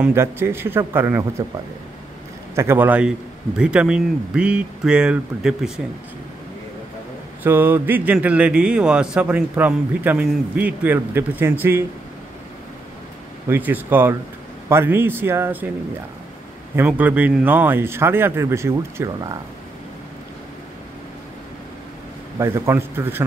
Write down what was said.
যাচ্ছে, সেসব কারণে হতে পারে। তাকে বলা হয় vitamin B12 deficiency. So this gentle lady was suffering from vitamin B12 deficiency, which is called pernicious anemia. Hemoglobin 9, 8.5-এর বেশি উঠছিল না। By the constitution.